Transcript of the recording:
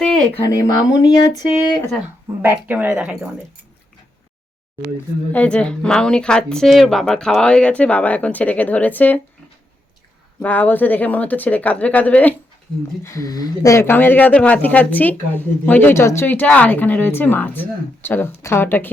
এখানে মামুনি আছে। আচ্ছা, ব্যাক ক্যামেরায় দেখাই তোমাদের। এই যে মামুনি খাচ্ছে, বাবার খাওয়া হয়ে গেছে, বাবা এখন ছেলেকে ধরেছে। বাবা বলছে দেখে মনে হচ্ছে ছেলে কাঁদবে কাঁদবে। যাই হোক, আমি আজকে রাতে ভাতই খাচ্ছি, ওই যে ওই চচ্চড়িটা, আর এখানে রয়েছে মাছ। চলো খাবারটা খেয়ে।